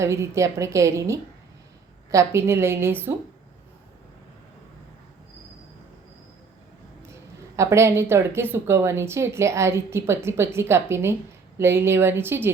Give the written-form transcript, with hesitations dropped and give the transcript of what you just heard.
આવી રીતે આપણે કેરીની કાપીને લઈ લઈશું. આપણે આને તડકે સૂકવવાની છે, એટલે આ રીતથી પતલી પતલી કાપીને લઈ લેવાની છે.